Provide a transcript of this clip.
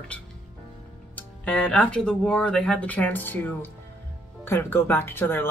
And after the war, they had the chance to kind of go back to their